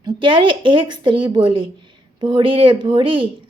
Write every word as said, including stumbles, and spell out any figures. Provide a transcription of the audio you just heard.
ત્યારે એક સ્ત્રી બોલી, ભોળી રે ભોળી.